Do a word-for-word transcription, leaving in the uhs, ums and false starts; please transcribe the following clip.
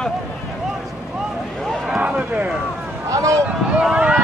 Out of there. Hello.